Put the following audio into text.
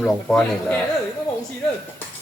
หลวงพ่อนี่แหละ เด้อมาบอกสิเด้อ